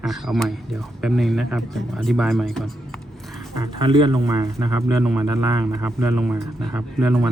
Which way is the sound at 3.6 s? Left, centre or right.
Centre.